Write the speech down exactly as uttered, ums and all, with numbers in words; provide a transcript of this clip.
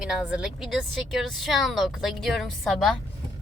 Güne hazırlık videosu çekiyoruz. Şu anda okula gidiyorum sabah.